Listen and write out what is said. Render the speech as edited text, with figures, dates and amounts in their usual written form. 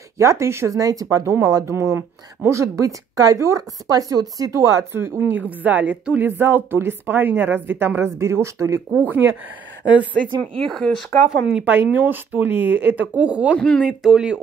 Я-то еще, знаете, подумала, думаю, может быть, ковер спасет ситуацию у них в зале. То ли зал, то ли спальня, разве там разберешь, то ли кухня. С этим их шкафом не поймешь, то ли это кухонный, то ли